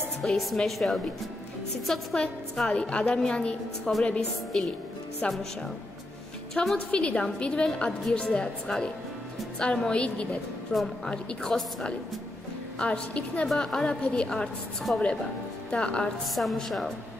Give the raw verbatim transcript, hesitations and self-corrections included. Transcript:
წყლის მეშვეობით. სიცოცხლე, წყალი, ადამიანი, ცხოვრების სტილი, სამუშაო. ჩამოთვლილიდან პირველ ადგილზეა წყალი. წარმოიდგინეთ, რომ არ იყოს წყალი. არ იქნება არაფერი, არც ცხოვრება და არც სამუშაო.